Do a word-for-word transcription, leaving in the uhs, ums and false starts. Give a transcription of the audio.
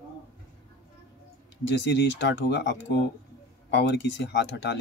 जैसे ही रीस्टार्ट होगा आपको पावर की से हाथ हटा।